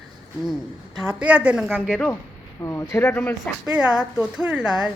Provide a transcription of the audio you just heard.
다 빼야 되는 관계로 제라늄을 싹 빼야 또 토요일 날.